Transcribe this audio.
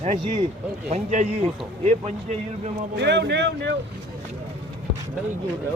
80, 85, એ 85 રૂપિયામાં. 90, 90, 90. થઈ ગયું.